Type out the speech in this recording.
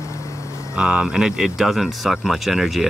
And it doesn't suck much energy.